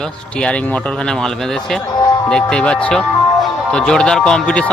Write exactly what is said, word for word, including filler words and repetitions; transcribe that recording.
Steering motor ভ্যানে মাল বেঁধেছে, দেখতেই পাচ্ছ। তো জোরদার কম্পিটিশন।